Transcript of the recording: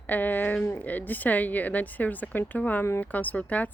Na dzisiaj już zakończyłam konsultację.